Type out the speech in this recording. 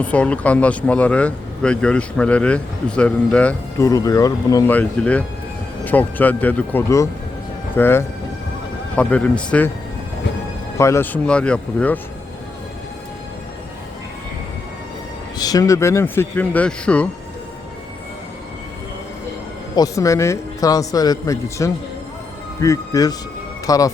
Sponsorluk anlaşmaları ve görüşmeleri üzerinde duruluyor. Bununla ilgili çokça dedikodu ve haberimsi paylaşımlar yapılıyor. Şimdi benim fikrim de şu. Osimhen'i transfer etmek için büyük bir taraf.